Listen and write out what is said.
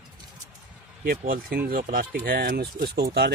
ये पॉलीथीन जो प्लास्टिक है हम इसको उतार।